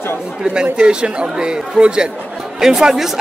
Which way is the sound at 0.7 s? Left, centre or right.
Centre.